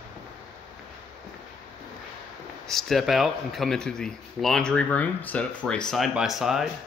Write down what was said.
Step out and come into the laundry room, set up for a side-by-side.